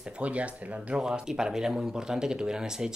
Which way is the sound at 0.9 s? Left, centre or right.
Centre.